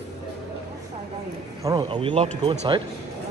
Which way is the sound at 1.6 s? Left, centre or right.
Centre.